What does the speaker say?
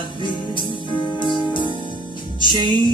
Change.